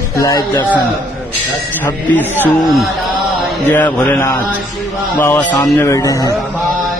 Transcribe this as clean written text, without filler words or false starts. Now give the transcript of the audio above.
Live दर्शन 26 जून। जय भोलेनाथ। बाबा सामने बैठे हैं।